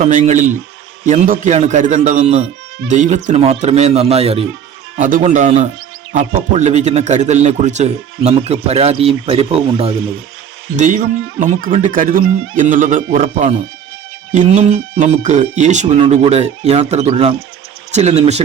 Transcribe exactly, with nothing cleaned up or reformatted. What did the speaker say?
സമയങ്ങളിൽ എന്തൊക്കെയാണ് കരുതേണ്ടതെന്ന് ദൈവത്തിന് മാത്രമേ നന്നായി അറിയൂ. അതുകൊണ്ടാണ് അപ്പപ്പോൾ ലഭിക്കുന്ന കരുതലിനെക്കുറിച്ച് നമുക്ക് പരാതിയും പരിഭവവും ഉണ്ടാകുന്നത്. ദൈവം നമുക്ക് വേണ്ടി കരുതും എന്നുള്ളത് ഉറപ്പാണ്. ഇന്നും നമുക്ക് യേശുവിനോടുകൂടെ യാത്ര തുടരാം. ചില നിമിഷ.